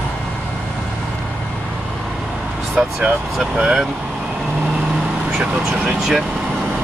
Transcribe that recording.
Stacja CPN. Tu się toczy życie.